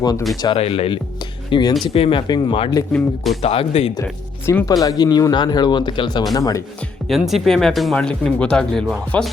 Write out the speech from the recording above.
ವಿಚಾರ ಇಲ್ಲ ಇಲ್ಲಿ. ನೀವು NCPI mapping ಮಾಡ್ಲಿಕ್ಕೆ ನಿಮ್ಗೆ ಗೊತ್ತಾಗದೇ ಇದ್ದರೆ, ಸಿಂಪಲ್ ಆಗಿ ನೀವು ನಾನು ಹೇಳುವಂಥ ಕೆಲಸವನ್ನು ಮಾಡಿ. NCPI mapping ಮಾಡ್ಲಿಕ್ಕೆ ನಿಮ್ಗೆ ಗೊತ್ತಾಗಲಿಲ್ವಾ? ಫಸ್ಟ್.